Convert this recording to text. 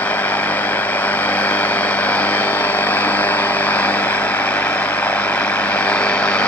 (no speech)